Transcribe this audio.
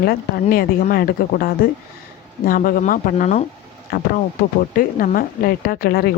தண்ணி அதிகமாக எடுக்கக்கூடாது, ஞாபகமாக பண்ணணும். அப்புறம் உப்பு போட்டு நம்ம லைட்டாக கிளறி.